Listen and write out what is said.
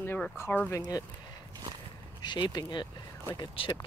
They were carving it, shaping it like a chip.